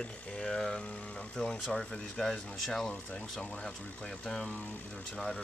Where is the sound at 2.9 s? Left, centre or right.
Left.